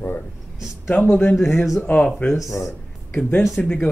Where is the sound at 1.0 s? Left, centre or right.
Left.